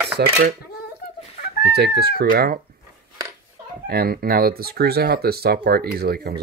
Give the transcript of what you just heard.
separate. You take the screw out, and now that the screw's out, this top part easily comes